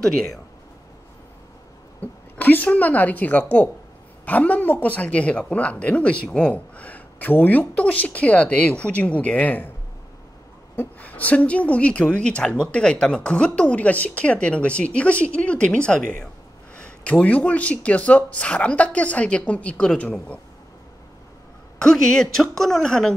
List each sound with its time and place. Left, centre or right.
0.0 s speech: centre
2.0 s a woman's voice: left
10.8 s a woman's voice: centre
21.7 s a woman's voice: centre